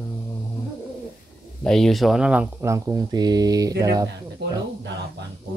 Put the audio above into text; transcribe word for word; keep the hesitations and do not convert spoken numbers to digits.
Da yuswana lang langkung ti Genep puluh. Delapan.